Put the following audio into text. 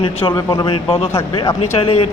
Minute চলবে, 15 minute বন্ধ থাকবে। আপনি চাইলে।